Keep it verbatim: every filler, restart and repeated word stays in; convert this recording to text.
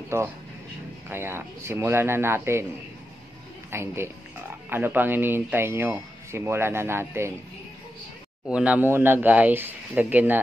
To. Kaya simulan na natin. Ay hindi. Ano pang hinihintay nyo? Simulan na natin. Una muna guys, lagyan na.